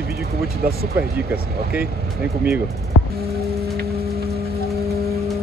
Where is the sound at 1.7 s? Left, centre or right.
Centre.